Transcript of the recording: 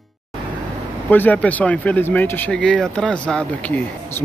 Pois é, pessoal, infelizmente eu cheguei atrasado aqui. Os